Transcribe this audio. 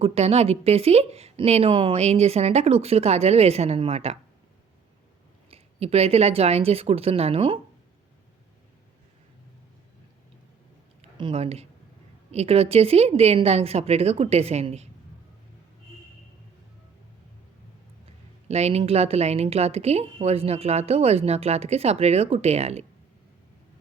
కుట్టాను. అది ఇప్పేసి నేను ఏం చేశానంటే అక్కడ ఉక్సులు కాజాలు వేసాను అనమాట. ఇప్పుడైతే ఇలా జాయిన్ చేసి కుడుతున్నాను. ఇంకోండి ఇక్కడ వచ్చేసి దేని దానికి సపరేట్గా కుట్టేసేయండి. Lining cloth lining క్లాత్కి, original cloth original క్లాత్కి సపరేట్గా కుట్టేయాలి.